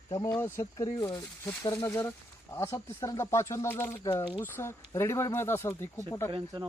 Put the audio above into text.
त्यामुळं शेतकऱ्यांना जर असा तिसऱ्यांदा पाचव्यांदा जर ऊस रेडीमेड मिळत असेल तर खूप मोठा शेतकऱ्यांचं नाव.